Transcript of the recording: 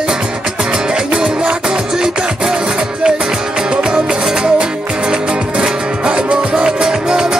Que una cosita que como me voy. Ay, mamá, que me.